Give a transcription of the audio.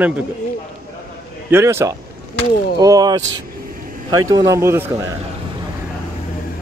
連複やりました。おーし、配当なんぼですかね。